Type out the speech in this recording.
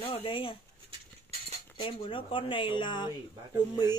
Nó ở đây à. Tem của nó, con này là của Mỹ.